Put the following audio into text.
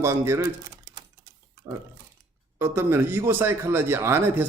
관계를 어떤 면에서 ego psychology 안에.